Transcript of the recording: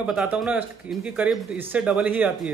बताता हूँ ना, इनकी करीब इससे डबल ही आती है।